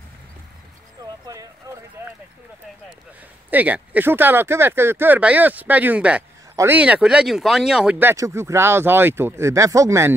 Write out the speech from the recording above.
Jó, akkor én Orchidea elmegy túra, te megy be. Igen, és utána a következő körbe jössz, megyünk be. A lényeg, hogy legyünk annyian, hogy becsukjuk rá az ajtót. Ő be fog menni.